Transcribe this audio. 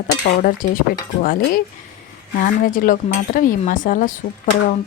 Powder చేసి పెట్టుకోవాలి. Non వెజ్లోకి మాత్రం ఈ మసాలా సూపర్గా ఉంటుంది.